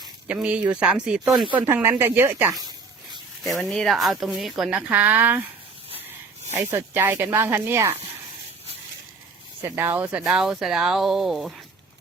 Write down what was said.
จะมีอยู่3-4ต้นต้นทั้งนั้นจะเยอะจ้ะ แต่วันนี้เราเอาตรงนี้ก่อนนะคะ ใครสนใจกันบ้างคะเนี่ย สะเดาสะเดาสะเดา